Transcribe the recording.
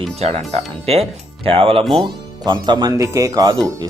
అంటే కేవలము కొంతమందికే కాదు,